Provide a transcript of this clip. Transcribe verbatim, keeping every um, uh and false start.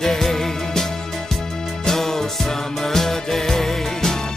Days, those summer days.